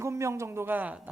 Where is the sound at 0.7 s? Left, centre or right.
Right.